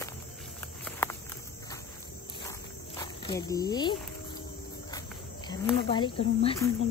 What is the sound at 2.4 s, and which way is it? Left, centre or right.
Cricket, centre.